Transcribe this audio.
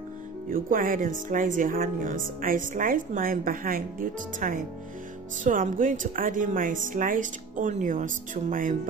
You go ahead and slice your onions. I sliced mine behind due to time. So I'm going to add in my sliced onions to my